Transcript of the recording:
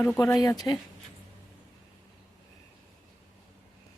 আরও করাই আছে।